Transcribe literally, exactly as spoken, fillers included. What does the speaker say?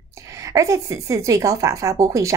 而在此次最高法发布会上。